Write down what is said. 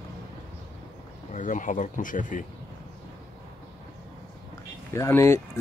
زي ما حضراتكم شايفين يعني.